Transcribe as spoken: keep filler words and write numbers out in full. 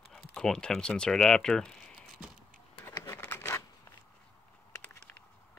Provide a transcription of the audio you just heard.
Coolant temp sensor adapter.